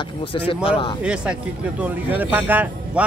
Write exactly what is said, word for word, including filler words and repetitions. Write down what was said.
Que você sempre tá lá. Esse aqui que eu tô ligando é pra